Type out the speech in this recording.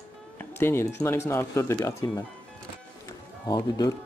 Deneyelim. Şunların hepsini artı 4'e bir atayım ben. Abi 4.